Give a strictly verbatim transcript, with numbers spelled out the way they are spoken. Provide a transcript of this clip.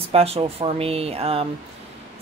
Special for me. Um,